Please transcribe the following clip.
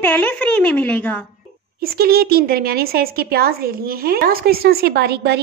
पहले फ्री में मिलेगा। इसके लिए 3 दरमियाने साइज़ के प्याज ले लिए हैं। प्याज को इस तरह से बारीक बारीक।